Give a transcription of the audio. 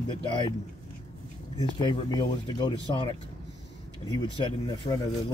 That died, his favorite meal was to go to Sonic, and he would sit in the front of the